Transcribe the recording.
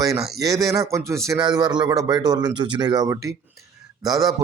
పైన ఏదైనా కొంచెం శని ఆదివారంలో కూడా బయట ఊర్ల నుంచి వచ్చినాయి కాబట్టి దాదాపు.